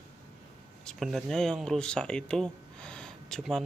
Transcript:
Sebenarnya yang rusak itu cuman